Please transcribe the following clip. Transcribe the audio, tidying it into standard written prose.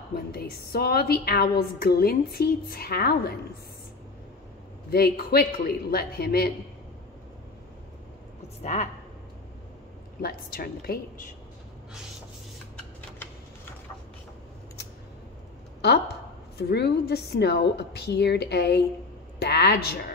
When they saw the owl's glinty talons, they quickly let him in. What's that? Let's turn the page. Up through the snow appeared a badger.